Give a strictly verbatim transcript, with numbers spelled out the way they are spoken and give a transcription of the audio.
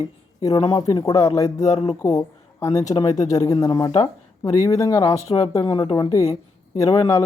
ఈ రుణమాఫీని కూడా లబ్ధిదారులకు అందించడం అయితే జరిగిందనమాట. మరి ఈ విధంగా రాష్ట్ర వ్యాప్తంగా ఉన్నటువంటి ఇరవై నాలుగు.